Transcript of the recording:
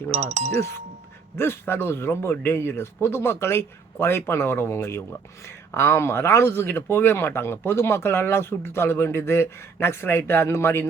This fellows ரொம்ப dangerous. பொதுமக்களை கொலை பண்ண வரவங்க இவங்க. ஆமாம், இராணுவத்துக்கிட்ட போகவே மாட்டாங்க. பொதுமக்களெல்லாம் சுட்டு தள்ள வேண்டியது, நக்சலைட்டு அந்த மாதிரி.